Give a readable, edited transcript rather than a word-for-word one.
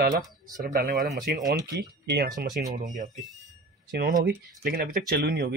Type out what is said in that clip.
डाला, सर्फ डालने के बाद मशीन ऑन की, ये यहाँ से मशीन ऑन होगी आपकी, मशीन ऑन होगी, लेकिन अभी तक चालू नहीं होगी।